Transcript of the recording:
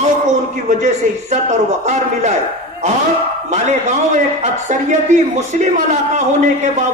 को उनकी वजह से इज्जत और वक़ार मिला है। और मालेगांव एक अक्सरियती मुस्लिम इलाका होने के बावजूद।